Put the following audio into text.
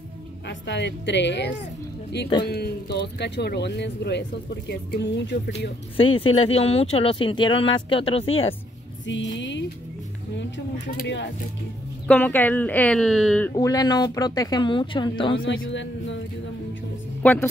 Hasta de 3 y con 2 cachorones gruesos porque es que mucho frío. Sí, sí les dio mucho, lo sintieron más que otros días. Sí, mucho, mucho frío hace aquí. Como que el hule no protege mucho, entonces. No ayuda mucho eso. ¿Cuántos